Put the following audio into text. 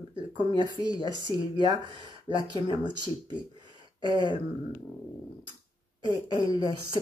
Con mia figlia Silvia la chiamiamo Cippi. È il